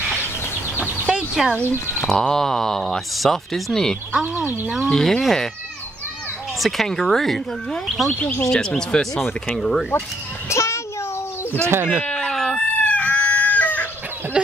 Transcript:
Hey, Joey. Oh, soft, isn't he? Oh, no. Yeah. It's a kangaroo. Kangaroo. Hold your hand. It's Jasmine's first time with a kangaroo. What? Tunnel. Good girl.